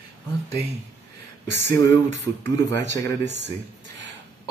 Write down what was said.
Mantém. O seu eu do futuro vai te agradecer.